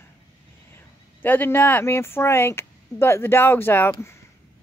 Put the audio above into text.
The other night, me and Frank let the dogs out.